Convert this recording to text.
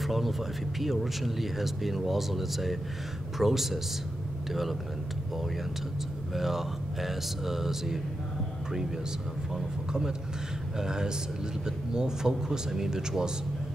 Fraunhofer FEP originally has been rather, let's say, process development oriented, whereas the previous Fraunhofer Comet has a little bit more focus, I mean, which was